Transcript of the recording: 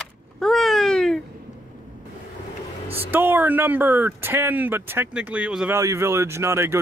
Hooray! Store number 10, but technically it was a Value Village, not a Go